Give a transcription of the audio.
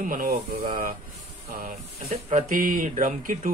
మనం ఒక అంటే ప్రతి డ్రమ్కి 2